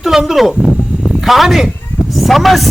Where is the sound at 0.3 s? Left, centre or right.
Centre.